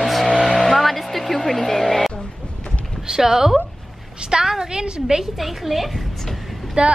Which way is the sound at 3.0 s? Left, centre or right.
Centre.